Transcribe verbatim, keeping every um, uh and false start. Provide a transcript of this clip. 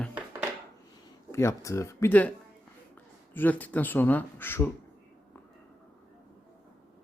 Yaptık. Bir de düzelttikten sonra şu.